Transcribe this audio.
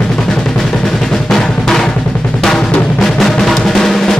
(no speech)